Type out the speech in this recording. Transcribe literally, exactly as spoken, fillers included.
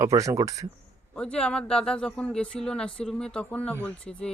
Operation করছে? ওই যে আমার দাদা যখন গেছিল নার্সিংহোমে তখন না বলছে যে।